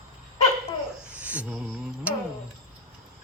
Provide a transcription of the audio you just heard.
อื้อหือ